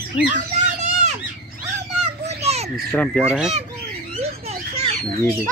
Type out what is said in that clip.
इस तरह प्यारा है। ये।